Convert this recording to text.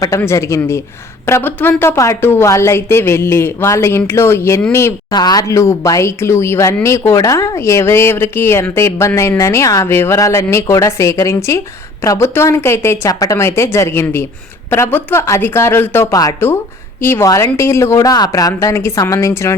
చెప్పటం జరిగింది. ప్రభుత్వంతో పాటు వాళ్ళైతే వెళ్ళి వాళ్ళ ఇంట్లో ఎన్ని కార్లు, బైక్లు ఇవన్నీ కూడా ఎవరెవరికి ఎంత ఇబ్బంది అయిందని ఆ వివరాలన్నీ కూడా సేకరించి ప్రభుత్వానికైతే చెప్పటం అయితే జరిగింది. ప్రభుత్వ అధికారులతో పాటు ఈ వాలంటీర్లు కూడా ఆ ప్రాంతానికి సంబంధించిన.